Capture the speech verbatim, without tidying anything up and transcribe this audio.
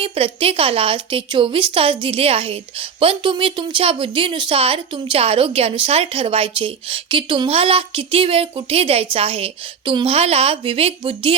प्रत्येकाला ते चोवीस तास दिले आहेत, पण तुम्ही तुमच्या बुद्धीनुसार, तुमच्या आरोग्यानुसार ठरवायचे की तुम्हाला किती वेळ कुठे द्यायचा आहे. तुम्हाला विवेक बुद्धी.